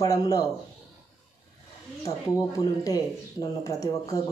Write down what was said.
చెప్పడంలో తప్పు ఒప్పులుంటే నన్ను ప్రతి ఒక్క.